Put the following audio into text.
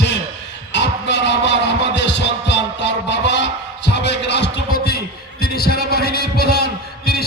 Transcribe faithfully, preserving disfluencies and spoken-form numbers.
আপনার আমার আমাদের সন্তান, তার বাবা সাবেক রাষ্ট্রপতি, তিনি সেনাবাহিনীর প্রধান, তিনি।